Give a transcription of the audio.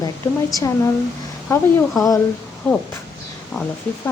Back to my channel. How are you all? Hope all of you.